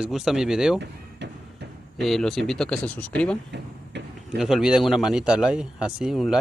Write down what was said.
Les gusta mi video, los invito a que se suscriban. No se olviden una manita like, así un like.